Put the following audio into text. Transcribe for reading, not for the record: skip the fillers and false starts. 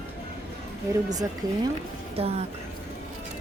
Рюкзаки. Так.